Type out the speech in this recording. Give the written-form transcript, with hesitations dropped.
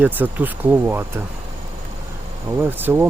Це тусклувате. Але в цілому.